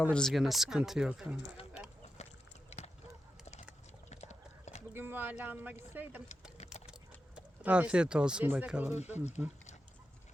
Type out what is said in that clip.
Alırız gene, sıkıntı yok. Bilmiyorum ben. Bugün Mualla Hanım'a gitseydim. Bu da Afiyet olsun bakalım. destek olurdu. Hı hı.